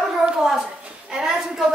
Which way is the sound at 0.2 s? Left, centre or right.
Centre.